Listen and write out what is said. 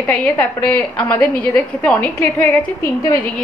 এটাই তারপরে আমাদের নিজেদের খেতে অনেক লেট হয়ে গেছে, 3টে বেজে গিয়েছে।